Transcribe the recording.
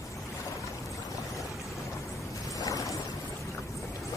(no speech)